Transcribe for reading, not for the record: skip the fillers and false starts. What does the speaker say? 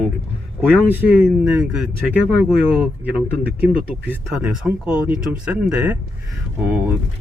고양시에 있는 그 재개발 구역이랑 또 느낌도 또 비슷하네요. 상권이 좀 센데.